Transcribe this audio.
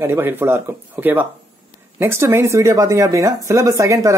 கண்டிப்பா ஹெல்ப்ஃபுல்லா இருக்கும். ஓகேவா? Next mains video பாத்தீங்க அப்படின்னா சிலபஸ் செகண்ட்.